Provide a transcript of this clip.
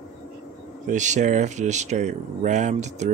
The sheriff just straight rammed through.